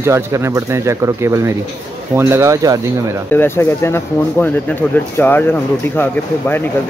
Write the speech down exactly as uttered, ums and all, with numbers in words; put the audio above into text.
Charge करने पड़ते हैं। चेक करो केबल मेरी, फ़ोन लगा हुआ चार्जिंग है मेरा। तो वैसा कहते हैं ना, फ़ोन को देते हैं थोड़ी देर चार्ज और हम रोटी खा के फिर बाहर निकलते।